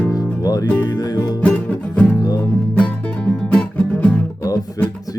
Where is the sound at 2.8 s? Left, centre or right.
Centre.